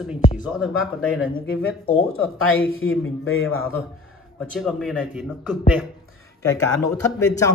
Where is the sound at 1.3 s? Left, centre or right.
Left.